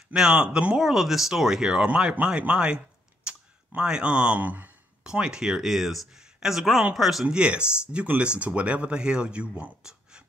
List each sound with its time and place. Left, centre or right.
0.1 s speech: centre
0.7 s speech: centre
1.9 s speech: right
5.0 s speech: centre
7.2 s speech: centre